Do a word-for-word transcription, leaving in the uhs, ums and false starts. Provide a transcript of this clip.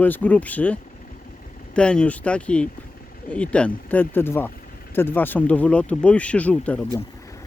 Jest grubszy. Ten już taki i ten, te, te dwa. Te dwa są do wylotu, bo już się żółte robią.